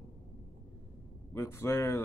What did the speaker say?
Ric Flair.